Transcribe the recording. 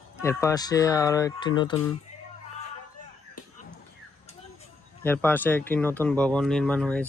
এর পাশে একটি নতুন ভবন নির্মাণ হয়েছে।